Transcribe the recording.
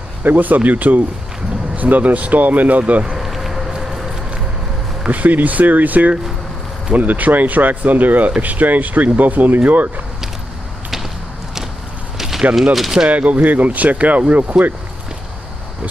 Hey, what's up, YouTube? It's another installment of the graffiti series here. One of the train tracks under Exchange Street in Buffalo, New York. Got another tag over here, gonna check out real quick.